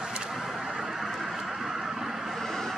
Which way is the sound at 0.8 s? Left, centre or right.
Centre.